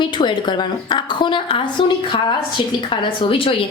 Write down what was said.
મીઠું એડ કરવાનું. આંખોના આંસુની ખારાશ જેટલી ખારાશ હોવી જોઈએ.